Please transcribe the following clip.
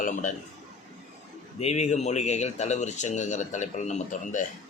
வளமுடன். தெய்வீக மூலிகைகள் தலவிருட்சங்கிற தலைப்பில் நம்ம தொடர்ந்து.